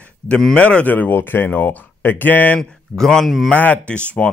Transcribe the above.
The Meradalir volcano, again, gone mad this one.